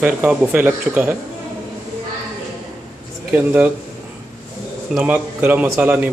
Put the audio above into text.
दोपहर का बुफे लग चुका है। इसके अंदर नमक, गरम मसाला, नींबू।